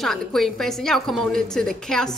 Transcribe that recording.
Ashanti Queen Face, and y'all come on into the castle.